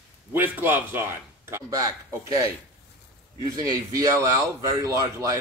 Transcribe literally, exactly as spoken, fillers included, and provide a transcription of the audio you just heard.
With gloves on. Come back. Okay. Using a V L L, very large light.